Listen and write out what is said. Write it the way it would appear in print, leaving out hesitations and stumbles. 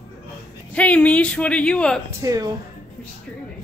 Hey Mish, what are you up to? We're streaming.